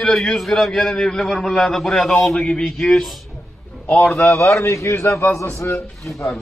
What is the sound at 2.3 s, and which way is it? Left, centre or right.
Speech, centre.